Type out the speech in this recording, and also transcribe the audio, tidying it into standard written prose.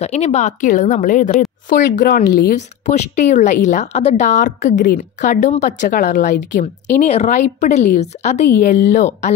ഇനി ബാക്കിയുള്ളത് നമ്മൾ എഴുതാം. Full grown leaves, പുഷ്ടിയുള്ള ഇല, അത് ഡാർക്ക് ഗ്രീൻ, കടും പച്ച കളറിലായിരിക്കും. ഇനി റൈപ്ഡ് ലീവ്സ്, അത് യെല്ലോ.